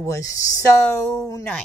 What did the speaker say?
Was so nice.